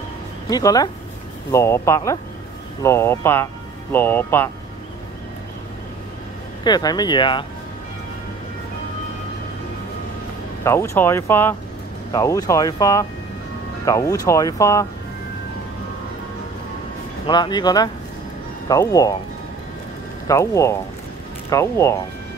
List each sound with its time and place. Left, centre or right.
0.5 s speech: centre
6.6 s speech: centre
10.6 s speech: centre
17.3 s speech: centre
20.2 s speech: centre